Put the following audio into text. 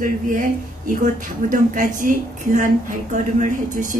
위해 이곳 다부동까지 귀한 발걸음을 해주신.